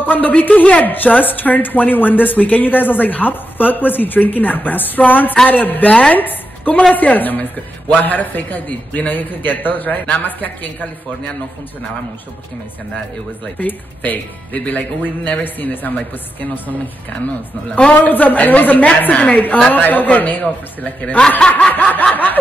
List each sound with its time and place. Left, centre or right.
0.0 s speech: left
13.6 s speech: left
21.4 s snicker: left
22.1 s speech: left